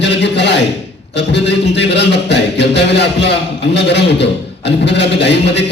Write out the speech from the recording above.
तुमच्याकडे जी कला आहे तर कुठेतरी तुमचं एक रन बघताय, खेळता वेळी आपलं अंग गरम होतं आणि कुठेतरी आपल्या घाईमध्ये.